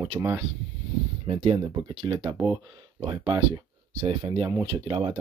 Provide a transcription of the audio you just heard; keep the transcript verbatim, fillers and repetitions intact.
Mucho más, ¿me entiendes? Porque Chile tapó los espacios, se defendía mucho, tiraba atrás.